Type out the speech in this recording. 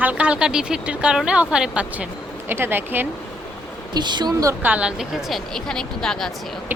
হালকা হালকা ডিফেক্টের কারণে অফারে পাচ্ছেন। এটা দেখেন কি সুন্দর কালার, দেখেছেন? এখানে একটু দাগ আছে।